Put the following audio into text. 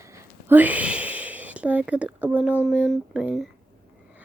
Ay, like atıp abone olmayı unutmayın.